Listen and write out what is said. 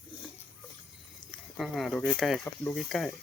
ดูใกล้ๆครับ ดูใกล้ๆ